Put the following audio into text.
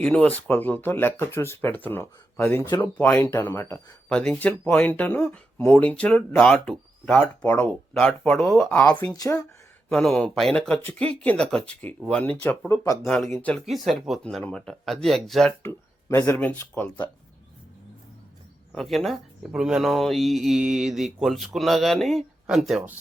Universe కొలతలతో లెక్క చూసి పెడుతున్నాం. 10 ఇంచులు పాయింట్ అనమాట. 10 ఇంచుల పాయింట్ అను 3 ఇంచులు డాట్ పొడవు హాఫ్ ఇంచ్ మనం పైన ఖర్చుకి కింద ఖర్చుకి 1 ఇంచ్ అప్పుడు 14 ఇంచులకి సరిపోతుంది అనమాట. అది ఎగ్జాక్ట్ మెజర్మెంట్స్ కొలత. ఓకేనా? ఇప్పుడు మనం ఇది కొలుచుకున్నా కానీ అంతే వస్తుంది.